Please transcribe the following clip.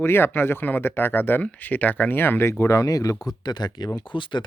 করি, আপনারা যখন আমাদের টাকা দেন সেই টাকা নিয়ে আমরা এই গোডাউনে এগুলো ঘুরতে থাকি এবং খুঁজতে থাকি।